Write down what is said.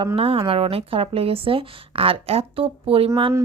না, আমার অনেক খারাপ লেগেছে। আর এত পরিমাণ।